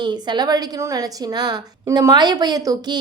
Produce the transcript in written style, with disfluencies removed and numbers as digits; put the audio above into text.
செலவழிக்கணும்னு நினச்சின்னா இந்த மாயப்பையை தூக்கி.